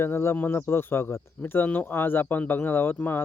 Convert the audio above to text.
चॅनलला मनपूर्वक स्वागत. मित्रांनो, आज आपण बघणार आहोत.